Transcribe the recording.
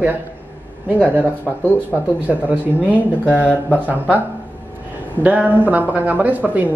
Ya, ini nggak ada rak sepatu, sepatu bisa taruh sini dekat bak sampah. Dan penampakan kamarnya seperti ini.